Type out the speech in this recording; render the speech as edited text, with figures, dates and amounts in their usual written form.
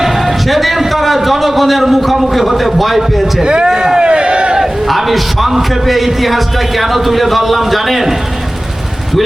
সেদিন তারা জনগণের মুখোমুখি হতে ভয় পেয়েছে। আমি সংক্ষেপে ইতিহাসটা কেন তুলে ধরলাম জানেন?